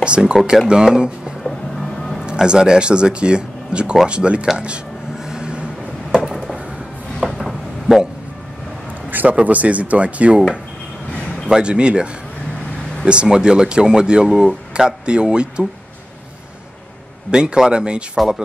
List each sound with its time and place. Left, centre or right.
0.0 s speech: centre
1.4 s music: centre
2.1 s speech: centre
5.3 s a sound: centre
7.2 s a sound: centre
9.1 s speech: right
11.4 s speech: centre
17.3 s speech: centre
18.1 s speech: centre